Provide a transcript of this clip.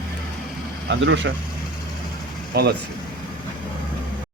Андрюша, молодцы.